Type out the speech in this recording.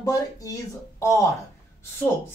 Number is odd. So.